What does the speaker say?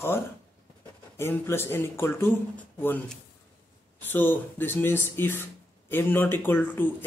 Or m plus n equal to 1. So this means if m not equal to